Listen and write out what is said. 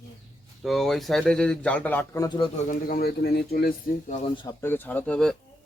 তো ওই সাইডে যে জালটা আটকানো ছিল, তো ওইখান থেকে আমরা এখানে নিয়ে চলে এসেছি। তো এখন সাপটাকে ছাড়াতে হবে।